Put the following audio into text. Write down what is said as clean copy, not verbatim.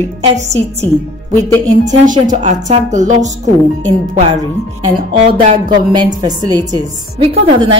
FCT, with the intention to attack the law school in Bwari and other government facilities. Recall that the